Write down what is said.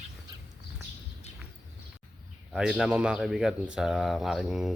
Ayun lamang mga kaibigan sa aking.